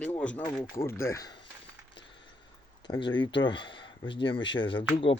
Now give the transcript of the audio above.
Było znowu, kurde. Także jutro weźmiemy się za drugą.